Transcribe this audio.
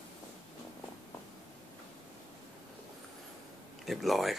เรียบร้อย